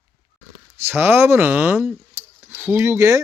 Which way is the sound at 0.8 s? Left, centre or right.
Right.